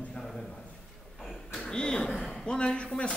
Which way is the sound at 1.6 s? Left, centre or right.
Centre.